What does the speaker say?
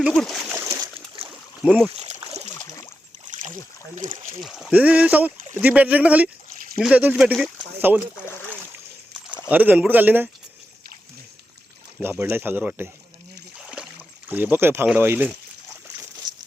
लवकर मोर मोर. ए सावल, ती बॅटरी ना खाली नील जायचं, बॅटरी घे सावल. अरे गणबुट घालली नाही, घाबरलाय सागर वाटतंय. हे बघ काय फांगडा वाहिले.